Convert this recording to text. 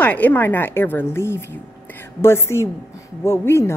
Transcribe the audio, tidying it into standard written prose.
It might not ever leave you. But see, what we know.